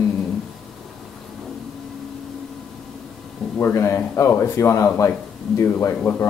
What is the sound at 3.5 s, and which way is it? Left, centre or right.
Speech, left.